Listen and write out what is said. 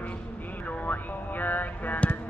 الدين وإياك.